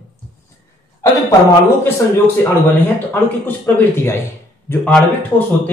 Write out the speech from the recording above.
अब जब परमाणुओं के संयोग से अणु बने हैं तो अणु की कुछ प्रवृत्ति आई। जो आणविक ठोस होते